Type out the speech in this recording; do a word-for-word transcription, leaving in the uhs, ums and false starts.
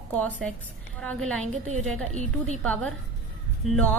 Cos x, और आगे लाएंगे तो ये हो जाएगा e to the power log।